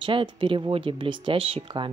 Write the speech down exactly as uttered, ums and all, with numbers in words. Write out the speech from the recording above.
В переводе блестящий камень.